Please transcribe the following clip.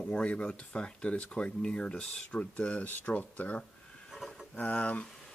Worry about the fact that it's quite near the strut there.